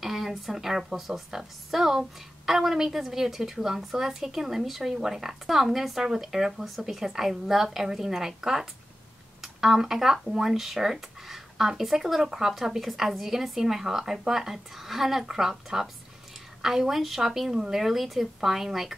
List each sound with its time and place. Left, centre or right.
0.0 s speech: centre